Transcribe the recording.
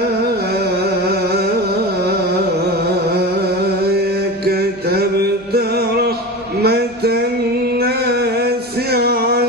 كتبت رحمة الناس.